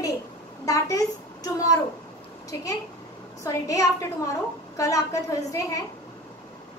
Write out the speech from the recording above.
That is tomorrow, ठीक है, sorry day after tomorrow, कल आपका थर्सडे है।